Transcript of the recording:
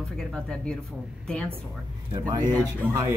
Don't forget about that beautiful dance floor. At my age,